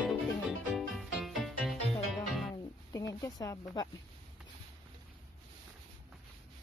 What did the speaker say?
Tingin. Talagang tingin ka sa baba.